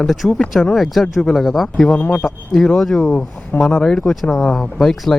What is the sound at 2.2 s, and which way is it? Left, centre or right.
Speech, centre.